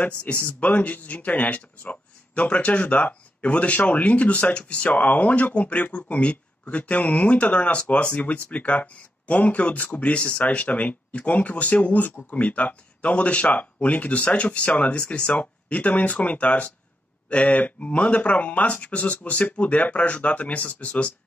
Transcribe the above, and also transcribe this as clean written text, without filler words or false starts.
Esses bandidos de internet, tá, pessoal? Então, para te ajudar, eu vou deixar o link do site oficial aonde eu comprei o Curcumi, porque eu tenho muita dor nas costas e eu vou te explicar como que eu descobri esse site também e como que você usa o Curcumi, tá? Então, eu vou deixar o link do site oficial na descrição e também nos comentários. Manda para o máximo de pessoas que você puder para ajudar também essas pessoas.